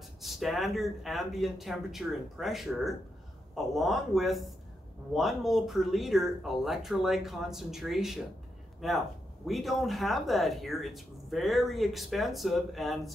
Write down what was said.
Standard ambient temperature and pressure, along with 1 mole per liter electrolyte concentration. Now, we don't have that here. It's very expensive and